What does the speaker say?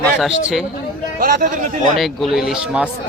মাছ আসছে, অনেকগুলো ইলিশ মাছ।